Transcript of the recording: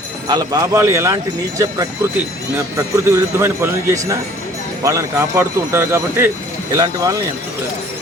వాళ్ళ బాబాలు ఎలాంటి నీచ ప్రకృతి విరుద్ధమైన పనులు చేసినా వాళ్ళని కాపాడుతూ ఉంటారు. కాబట్టి ఇలాంటి వాళ్ళని ఎంత.